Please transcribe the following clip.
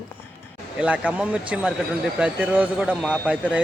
ఇలా ఖమ్మం మిర్చి మార్కెట్ నుండి ప్రతిరోజు కూడా మా ప్రతి.